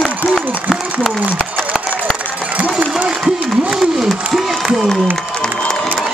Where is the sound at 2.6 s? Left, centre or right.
Right.